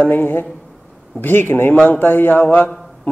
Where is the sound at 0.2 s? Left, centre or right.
Left.